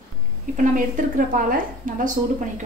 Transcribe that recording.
இப்போ நம்ம எடுத்துருக்கிற பாலை நல்லா சூடு பண்ணிக்கலாம்.